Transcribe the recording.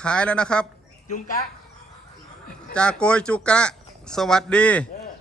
ขายแล้วนะครับ จุงกะ จากโกยจุกะ สวัสดี